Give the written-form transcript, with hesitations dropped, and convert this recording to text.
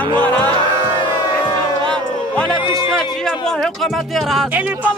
Na moral, esse é o papo. Olha a piscadinha, morreu com a Amaterasu. Ele fala.